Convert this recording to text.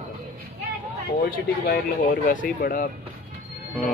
Old city के बाहर लाहौर वैसे ही बड़ा।